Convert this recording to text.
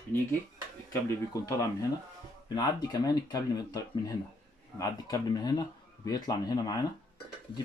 بنيجي الكابل بيكون طالع من هنا، بنعدي كمان الكابل من هنا، بنعدي الكابل من هنا وبيطلع من هنا معانا. دي.